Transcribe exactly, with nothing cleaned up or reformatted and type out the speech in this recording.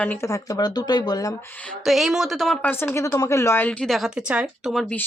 জার্নিতে থাকতে পারো, দুটোই বললাম। তো এই মুহূর্তে তোমার পার্সন কিন্তু তোমাকে লয়ালিটি দেখাতে চায়, তোমার।